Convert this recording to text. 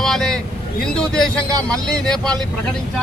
హిందూ దేశంగా మళ్ళీ నేపాల్ని ప్రకటించాలి.